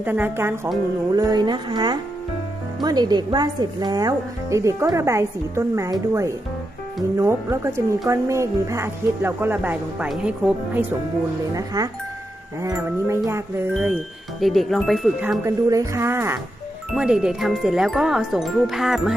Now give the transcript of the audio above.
ตนาการของหนูๆเลยนะคะ เมื่อเด็กๆวาดเสร็จแล้ว เด็กๆก็ระบายสีต้นไม้ด้วย มีนกแล้วก็จะมีก้อนเมฆมีพระอาทิตย์เราก็ระบายลงไปให้ครบให้สมบูรณ์เลยนะคะวันนี้ไม่ยากเลย เด็กๆลองไปฝึกทำกันดูเลยค่ะ เมื่อเด็กๆทำเสร็จแล้วก็ส่งรูปภาพมา